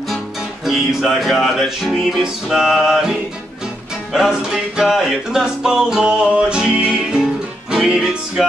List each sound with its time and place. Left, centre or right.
0.7 s music: centre